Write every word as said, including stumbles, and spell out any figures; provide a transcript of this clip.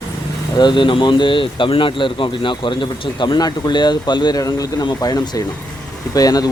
அதாவது நம்ம வந்து தமிழ்நாட்டில் இருக்கோம் அப்படின்னா குறைஞ்சபட்சம் தமிழ்நாட்டுக்குள்ளேயாவது பல்வேறு இடங்களுக்கு நம்ம பயணம் செய்யணும். இப்போ எனது.